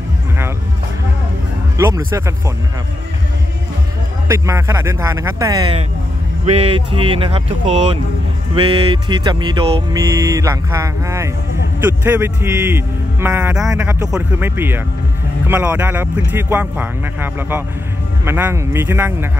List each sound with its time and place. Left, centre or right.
1.8 s speech: centre
4.3 s speech: centre